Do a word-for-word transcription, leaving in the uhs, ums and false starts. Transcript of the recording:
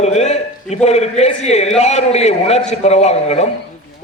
இப்பொழுது பேசிய எல்லாருடைய உணர்ச்சி பிரவாகங்களும்.